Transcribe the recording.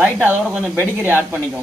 லைட்டாக அதோட கொஞ்சம் பெடிகிரி ஆட் பண்ணிக்கோங்க.